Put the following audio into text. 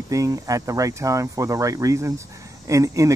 Thing at the right time for the right reasons. And in the